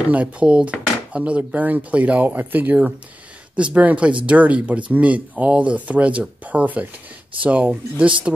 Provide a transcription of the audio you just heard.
And I pulled another bearing plate out. I figure this bearing plate's dirty, but it's mint. All the threads are perfect. So this